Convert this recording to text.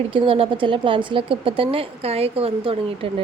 പിടിക്കുന്നതുകൊണ്ട് അപ്പോൾ ചില പ്ലാന്റ്സിലൊക്കെ ഇപ്പം തന്നെ കായൊക്കെ വന്ന് തുടങ്ങിയിട്ടുണ്ട്.